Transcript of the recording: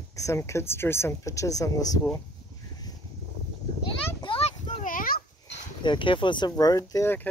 Some kids drew some pictures on this wall. Did I do it for real? Yeah, careful, it's a road there, okay?